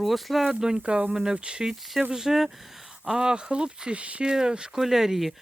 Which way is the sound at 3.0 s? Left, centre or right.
Centre.